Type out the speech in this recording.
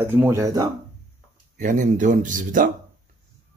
هذا ال moule هذا يعني مدهون بالزبده.